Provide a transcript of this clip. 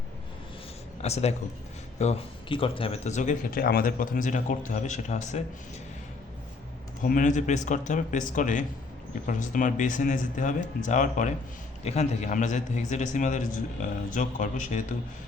আচ্ছা দেখো, তো কি করতে হবে? তো যোগের ক্ষেত্রে আমাদের প্রথমে যেটা করতে হবে সেটা হচ্ছে হোম মেনুতে প্রেস করতে হবে। প্রেস করে এরপর হচ্ছে তোমার বেসেনে যেতে হবে। যাওয়ার পরে এখান থেকে আমরা যেহেতু হেক্সাডেসিমালের যোগ করবো, সেহেতু